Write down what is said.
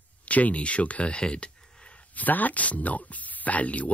Janie shook her head. That's not valuable.